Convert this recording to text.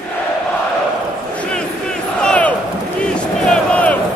Wszyscy stają i śpiewają!